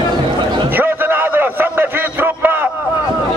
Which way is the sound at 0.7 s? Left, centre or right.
Right.